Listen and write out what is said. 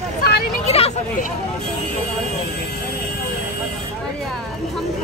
सारी नहीं गिरा सकती। अरे यार।